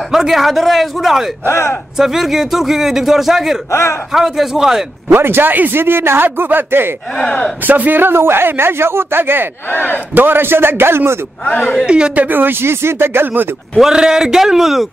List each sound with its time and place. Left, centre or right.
0.1 s a man's voice: centre
1.4 s speech: left
2.0 s a man's voice: centre
3.7 s speech: left
4.1 s a man's voice: centre
5.1 s speech: right
7.2 s speech: centre
7.6 s speech: right
9.7 s speech: left
10.1 s speech: right
11.4 s speech: left
11.8 s speech: centre
12.2 s speech: right
13.7 s a man's voice: centre